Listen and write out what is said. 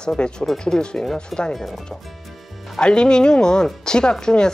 배출을 줄일 수 있는 수단이 되는 거죠. 알루미늄은 지각 중에서.